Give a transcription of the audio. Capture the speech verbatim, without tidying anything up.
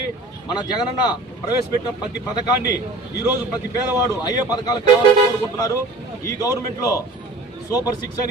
మన జగనన్న ప్రవేశపెట్టిన ప్రతి పథకాన్ని ఈ రోజు ప్రతి పేదవాడు అయ్యే పథకాలు కావాలని కోరుకుంటున్నారు. ఈ గవర్నమెంట్ లో సూపర్ సిక్స్ అని.